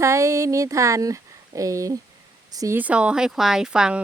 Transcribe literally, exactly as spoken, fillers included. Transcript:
ช้นิทาน สีซอให้ควายฟัง